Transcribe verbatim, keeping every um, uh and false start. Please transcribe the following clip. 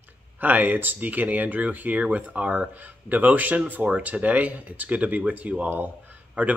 Hi, it's Deacon Andrew here with our devotion for today. It's good to be with you all. Our